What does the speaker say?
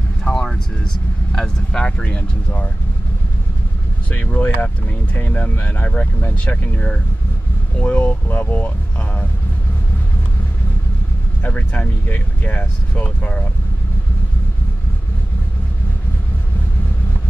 tolerances as the factory engines are. So you really have to maintain them, and I recommend checking your oil level every time you get gas to fill the car up.